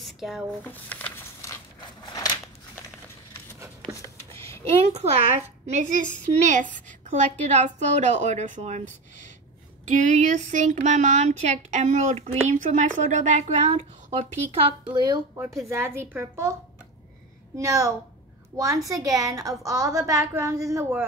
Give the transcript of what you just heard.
Scowl. In class, Mrs. Smith collected our photo order forms. Do you think my mom checked emerald green for my photo background, or peacock blue, or pizzazzy purple? No. Once again, of all the backgrounds in the world,